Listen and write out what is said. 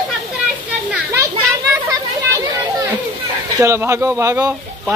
Subscribe करना, like करना, subscribe करना। चलो भागो भागो।